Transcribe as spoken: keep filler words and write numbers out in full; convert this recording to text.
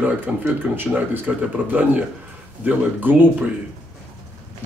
Конфетку, начинают искать оправдания, делают глупые.